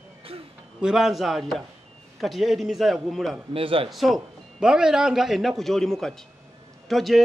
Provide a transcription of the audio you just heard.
We banzaalira. Kati ye Eddie Mezaya gw'omulaba. Mezaya. So bwabeera nga ennaku gy'olimu kati.